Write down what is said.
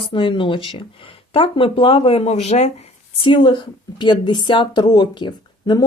Ночі. Так ми плаваємо вже цілих 50 років. Не